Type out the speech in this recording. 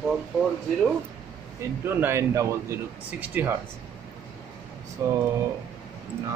440 into 900, 60 hertz. So now.